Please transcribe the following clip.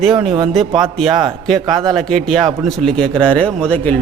நீ வந்து பாத்தியா, காதால கேட்டியா அப்படின்னு சொல்லி கேட்குறாரு. முதல் கேள்வி.